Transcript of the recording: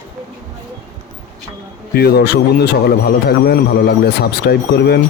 প্রিয় দর্শক বন্ধু, সকলে ভালো থাকবেন, ভালো লাগলে সাবস্ক্রাইব করবেন।